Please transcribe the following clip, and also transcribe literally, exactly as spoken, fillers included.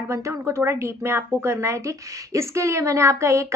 बनते हैं उनको थोड़ा डीप में आपको करना है, ठीक। इसके लिए मैंने आपका एक।